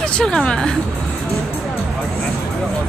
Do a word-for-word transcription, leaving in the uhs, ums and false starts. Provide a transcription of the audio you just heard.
چرا.